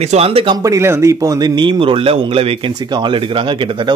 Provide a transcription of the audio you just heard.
So அந்த கம்பெனியில் வந்து இப்போ வந்து நீம் ரோலில் உங்களை வேகன்சிக்கு ஆள் எடுக்கிறாங்க. கிட்டத்தட்ட.